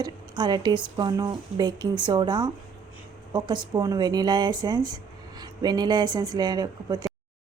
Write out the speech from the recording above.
అర tea spoon baking soda, ఒక spoon vanilla essence. Vanilla essence లేకపోతే.